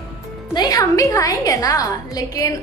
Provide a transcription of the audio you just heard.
नहीं, हम भी खाएंगे ना, लेकिन।